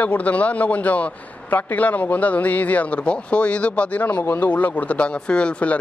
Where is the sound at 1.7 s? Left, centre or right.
Left.